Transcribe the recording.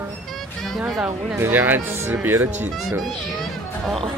明儿早上5点。人家还识别的景色。哦。